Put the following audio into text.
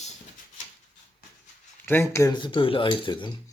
Renklerinizi böyle ayırt edin.